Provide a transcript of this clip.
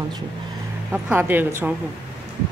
去，他怕第二个窗户。